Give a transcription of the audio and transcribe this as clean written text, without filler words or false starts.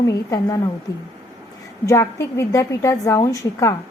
त्यांना नव्हती. जागतिक विद्यापीठात जाऊन शिका.